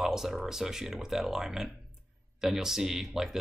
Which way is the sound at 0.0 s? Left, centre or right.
Centre.